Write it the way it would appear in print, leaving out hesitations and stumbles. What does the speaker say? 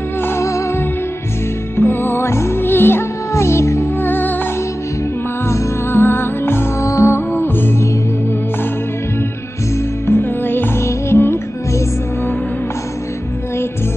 ก่อนนี้อ้ายเคยมาหาน้องอยู่ เคยเห็นเคยส่ง เคยจู